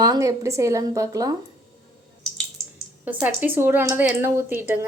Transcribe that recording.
வாங்க எப்படி செய்யலான்னு பார்க்கலாம். இப்போ சட்டி சூடானதை எண்ணெய் ஊற்றிக்கிட்டேங்க.